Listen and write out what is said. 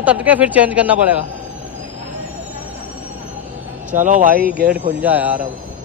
उतर के फिर चेंज करना पड़ेगा। चलो भाई गेट खुल जाए यार अब।